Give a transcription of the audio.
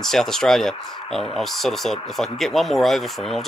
South Australia. I sort of thought if I can get one more over from him, I'll